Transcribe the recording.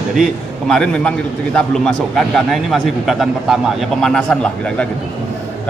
Jadi kemarin memang kita belum masukkan karena ini masih gugatan pertama, ya pemanasan lah kira-kira gitu.